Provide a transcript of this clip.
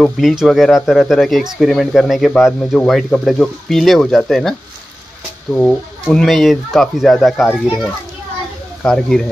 तो ब्लीच वगैरह तरह तरह के एक्सपेरिमेंट करने के बाद में जो वाइट कपड़े जो पीले हो जाते हैं ना, तो उनमें ये काफ़ी ज़्यादा कारगर है।